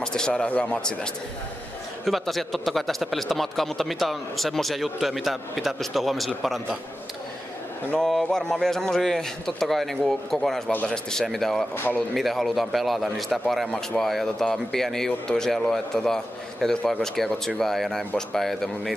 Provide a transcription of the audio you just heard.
Varmasti saadaan hyvä matsi tästä. Hyvät asiat totta kai tästä pelistä matkaa, mutta mitä on semmoisia juttuja, mitä pitää pystyä huomiselle parantaa? No varmaan vielä semmosia, totta kai niin kuin kokonaisvaltaisesti se, miten halutaan pelata, niin sitä paremmaksi vaan. Ja pieniä juttuja siellä on, että tietyissä paikoissa kiekot syvää ja näin poispäin, mutta niitä